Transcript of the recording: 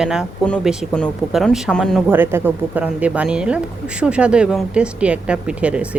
না কোনো বেশি কোনো উপকরণ, সামান্য ঘরে থাকা উপকরণ দিয়ে বানিয়ে নিলাম খুব সুস্বাদু এবং টেস্টি একটা পিঠের রেসিপি।